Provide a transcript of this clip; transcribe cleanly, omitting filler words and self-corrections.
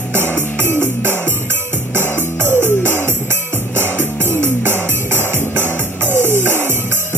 (no speech)